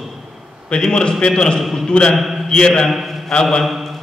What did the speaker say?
Pedimos respeto a nuestra cultura, tierra, agua.